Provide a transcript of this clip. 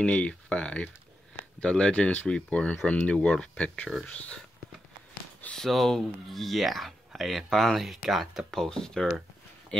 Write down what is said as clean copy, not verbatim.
1985, The Legend is Reborn from New World Pictures. So yeah, I finally got the poster.